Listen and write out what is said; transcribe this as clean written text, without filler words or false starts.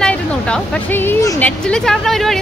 ആയിരുന്നു കേട്ടോ. പക്ഷേ ഈ നെറ്റിൽ ചാടുന്ന പരിപാടി.